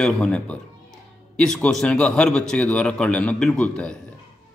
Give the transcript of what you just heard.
होने पर इस क्वेश्चन का हर बच्चे के द्वारा कर लेना बिल्कुल तय है।